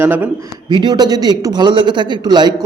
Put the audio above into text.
জানাবেন। ভিডিওটা যদি একটু ভালো লেগে থাকে একটু লাইক।